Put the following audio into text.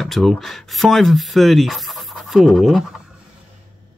Acceptable. 5 and 34.